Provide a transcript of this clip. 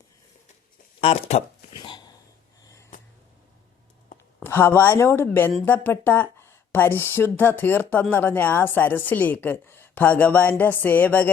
അർത്ഥം: ഭഗവാനോട് ബന്ധപ്പെട്ട പരിശുദ്ധ തീർത്ഥം നിറഞ്ഞ ആ സരസിലേക്ക് ഭഗവാന്റെ സേവകൻ.